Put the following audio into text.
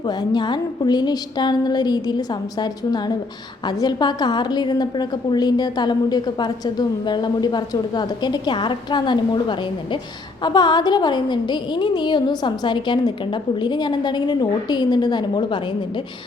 ഞാൻ പുള്ളീനെ ഇഷ്ടമാണെന്നുള്ള രീതിയിൽ സംസാരിച്ചു എന്നാണ്. അത് ചിലപ്പോൾ ആ കാറിലിരുന്നപ്പോഴൊക്കെ പുള്ളീന്റെ തലമുടിയൊക്കെ പറിച്ചതും വെള്ളമുടി പറിച്ചു കൊടുത്തതും അതൊക്കെ എന്റെ ക്യാരക്ടറാണെന്ന് അനുമോൾ പറയുന്നുണ്ട്. അപ്പോൾ ആദില പറയുന്നുണ്ട്, ഇനി നീ ഒന്നും സംസാരിക്കാനും നിൽക്കണ്ട, പുള്ളീനെ ഞാൻ എന്താണെങ്കിലും നോട്ട് ചെയ്യുന്നുണ്ടെന്ന് അനുമോൾ പറയുന്നുണ്ട്.